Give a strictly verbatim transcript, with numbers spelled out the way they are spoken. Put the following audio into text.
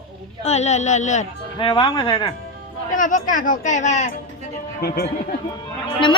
เออเลิศเลิศเลิศ ให้วางไม่ใส่น่ะ แต่ว่าบ่กล้าเข้าใกล้ว่า น้ำ